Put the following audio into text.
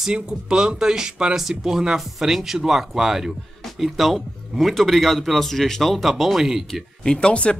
5 plantas para se pôr na frente do aquário. Então, muito obrigado pela sugestão, tá bom, Henrique? Então, você